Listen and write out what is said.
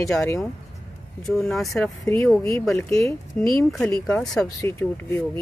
जा रही हूँ, जो ना सिर्फ फ्री होगी बल्कि नीम खली का सब्स्टिट्यूट भी होगी।